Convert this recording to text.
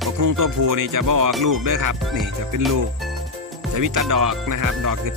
บักฮุ่งตัวผู้นี่จะบ่ออกลูกด้วยครับ นี่จะเป็นลูก จะมีแตาดอกนะครับ ดอกจะ